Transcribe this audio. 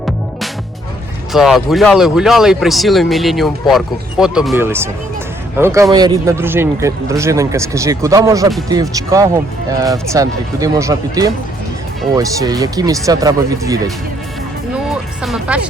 Так, гуляли, гуляли і присіли в Міленіум парку, потомилися. А ну-ка, моя рідна дружинонька, скажи, куди можна піти в Чикаго, в центрі, куди можна піти? Ось, які місця треба відвідати? Ну, саме перше.